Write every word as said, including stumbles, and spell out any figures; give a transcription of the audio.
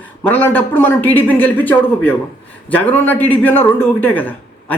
మరి అలాంటప్పుడు మనం టీడీపీని గెలిపించి ఎవరికి ఉపయోగం? జగన్ ఉన్న టీడీపీ ఉన్న రెండు ఒకటే కదా.